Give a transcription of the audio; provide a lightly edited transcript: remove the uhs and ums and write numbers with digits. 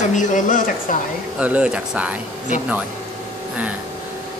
จะมี error จากสาย Error จากสายนิดหน่อย